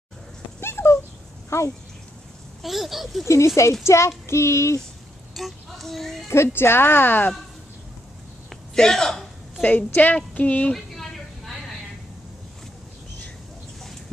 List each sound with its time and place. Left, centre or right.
0.6 s dog: left
1.5 s speech: left
2.6 s speech: centre
3.3 s speech: left
5.3 s speech: centre
6.2 s speech: left
8.7 s a woman's voice: centre
9.6 s a woman's voice: left
10.7 s a sound: centre